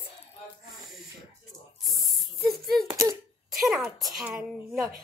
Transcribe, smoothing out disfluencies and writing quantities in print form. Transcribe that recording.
This is just 10 out of 10. No.